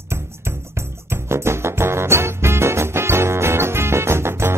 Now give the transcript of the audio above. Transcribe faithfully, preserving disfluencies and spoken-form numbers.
(no speech)